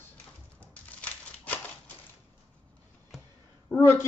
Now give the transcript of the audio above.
Rookie.